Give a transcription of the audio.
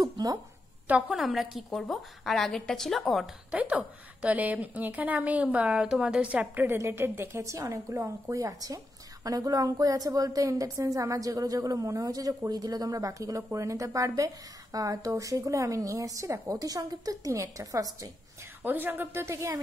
যুগ্ম, তখন আমরা কি করব? আর আগেরটা ছিল অড, তাই তো? তাহলে এখানে আমি তোমাদের চ্যাপ্টার রিলেটেড দেখেছি, অনেকগুলো অঙ্কই আছে। অনেকগুলো অঙ্কই আছে বলতে in that sense আমার যেগুলো যেগুলো মনে হয়েছে যে করিয়ে দিলে তোমরা বাকিগুলো করে নিতে পারবে, তো সেগুলো আমি নিয়ে এসেছি। দেখো, অতি সংক্ষিপ্ত তিনেরটা ফার্স্টে, অতি সংক্ষিপ্ত থেকে আমি।